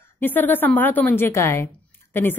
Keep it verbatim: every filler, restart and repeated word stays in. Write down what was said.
निसर्ग सांभाळतो म्हणजे काय? तर निसर्ग.